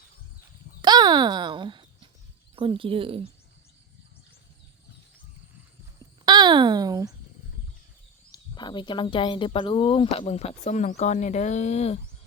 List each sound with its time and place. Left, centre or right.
0.8 s a sound: centre
2.6 s speech: right
6.2 s speech: centre
8.3 s speech: centre